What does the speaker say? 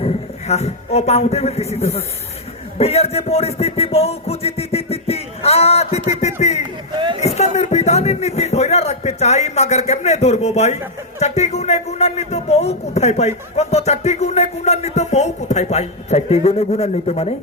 হ্যাঁ, ও পা উঠে ফেলতেছি তো। বিয়ের যে পরিস্থিতি, বউ খুঁজি তিতি তিতি আ তিতি তিতি। ইসলামের বিধানের নীতি ধইরা রাখতে চাই, মাগার কেমনে ধরবো ভাই? চারটি গুণে গুণান্বিত বউ কোথায় পাই? কত চারটি গুণে গুণান্বিত বউ কোথায় পাই? চারটি গুণে গুণান্বিত মানে?